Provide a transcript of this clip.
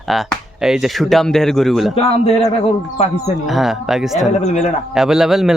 এই যে সুটাম দেহের গরুগুলা। সুটাম দেহের একটা গরু পাকিস্তানি। হ্যাঁ, পাকিস্তান। অ্যাভেলেবল মেলে না। অ্যাভেলেবেল।